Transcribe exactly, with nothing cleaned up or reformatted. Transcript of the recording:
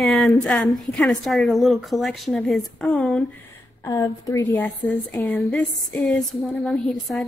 And um, he kind of started a little collection of his own of three D S's, and this is one of them he decided.